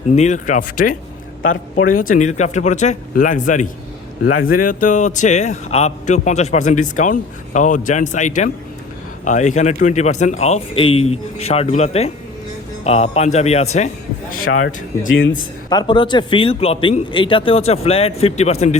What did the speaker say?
নীল ক্রাফটে। তারপরে হচ্ছে নীল ক্রাফটে পড়েছে লাক্সারি। লাক্সারিতে হচ্ছে up to 50% discount, তাও জেন্টস আইটেম। এখানে 20% অফ এই শার্টগুলোতে। পাঞ্জাবি আছে, শার্ট, জিন্স। তারপরে হচ্ছে ফিল ক্লথিং, এইটাতে হচ্ছে ফ্ল্যাট 50%।